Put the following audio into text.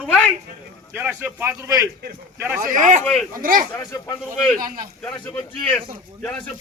रुपये, 1305 रुपये, 1310 रुपये, 1315 रुपये, 1325, 1300.